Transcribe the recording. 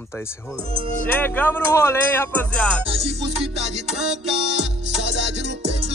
Tá esse rolê. Chegamos no rolê, hein, rapaziada. Tipo que tá de tranca, saudade no peito.